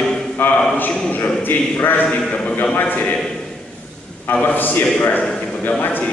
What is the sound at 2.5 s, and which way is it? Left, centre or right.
Speech, left.